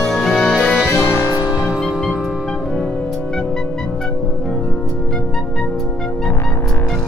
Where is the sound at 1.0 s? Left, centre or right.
Left.